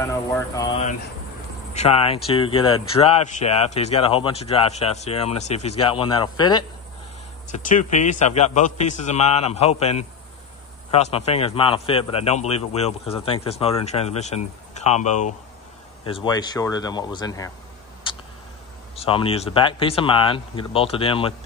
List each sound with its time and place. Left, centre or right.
0.0 s a man's voice: centre
7.4 s a man's voice: left
18.9 s a man's voice: centre